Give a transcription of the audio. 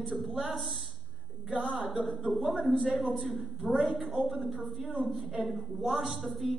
To bless God. The woman who's able to break open the perfume and wash the feet.